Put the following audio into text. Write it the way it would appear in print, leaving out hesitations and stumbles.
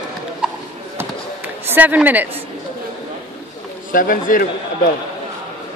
7 minutes. 70 above.